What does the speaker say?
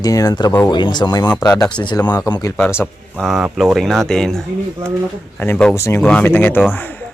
Nilang trabahuin. So may mga products din sila mga kamukil para sa flooring natin. Halimbawa gusto niyo gumamit ng ito.